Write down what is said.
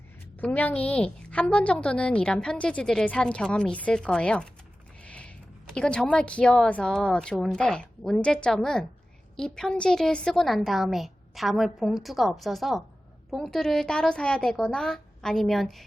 분명히 한 번 정도는 이런 편지지들을 산 경험이 있을 거예요. 이건 정말 귀여워서 좋은데 문제점은 이 편지를 쓰고 난 다음에 담을 봉투가 없어서 봉투를 따로 사야 되거나 아니면